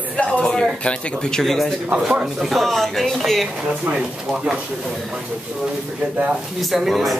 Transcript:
I told you. Can I take a picture of you guys? Of course. Let me take a picture of you guys. Thank you. That's my walkout shirt. Let me forget that. Can you send me this?